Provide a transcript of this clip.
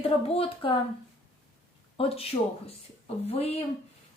Підработка от чогось. Ви